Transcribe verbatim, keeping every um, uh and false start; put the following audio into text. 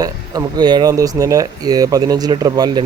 നമുക്ക് ഏഴാം ദിവസം തന്നെ പതിനഞ്ച് ലിറ്റർ പാൽ.